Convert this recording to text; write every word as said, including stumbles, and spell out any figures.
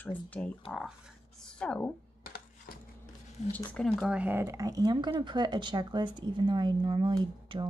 Was day off. So I'm just gonna go ahead. I am gonna put a checklist, even though I normally don't.